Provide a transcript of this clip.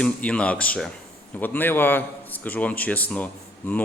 Інакше. Воднева, скажу вам чесно,